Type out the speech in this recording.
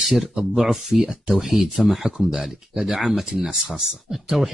الضعف في التوحيد، فما حكم ذلك لدى عامة الناس خاصة؟ التوحيد.